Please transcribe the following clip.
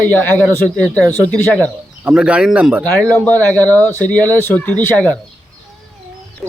11 3611। আপনার গাড়ির নাম্বার? গাড়ির নম্বর 11 সিরিয়ালের 3611।